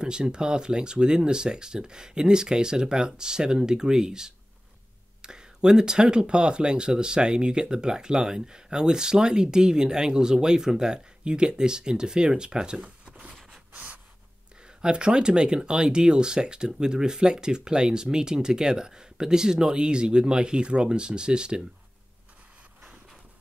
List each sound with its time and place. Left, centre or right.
0.0 s speech: centre
12.8 s a sound: right
14.8 s speech: centre